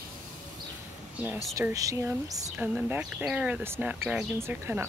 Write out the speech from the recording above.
Nasturtiums. And then back there are the snapdragons. They're kind of